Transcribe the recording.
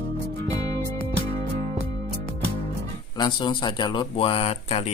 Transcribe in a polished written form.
Langsung saja lur, buat kali